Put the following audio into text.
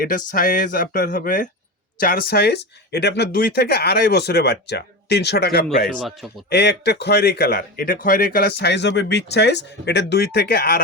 এটা সাইজ আপনার হবে 4 সাইজ। এটা আপনার 2 থেকে 2.5 বছরের বাচ্চা, 300 টাকা প্রাইস। এই একটা খয়েরি কালার, এটা খয়েরি কালার, সাইজ হবে বিগ সাইজ, এটা 2 থেকে